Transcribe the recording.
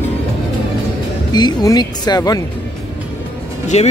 ई unique 7, ये भी।